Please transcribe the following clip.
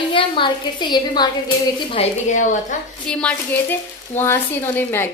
है मार्केट से, ये भी मार्केट गई हुई थी, भाई भी गया हुआ था, डी मार्ट गए थे, वहां से इन्होंने मैगी।